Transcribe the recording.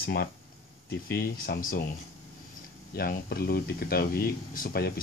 Smart TV Samsung yang perlu diketahui supaya bisa.